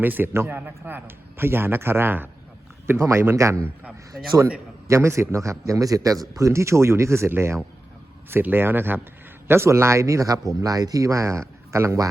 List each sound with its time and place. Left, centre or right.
0.0 s a man's voice: right
3.0 s a man's voice: right
4.9 s a man's voice: right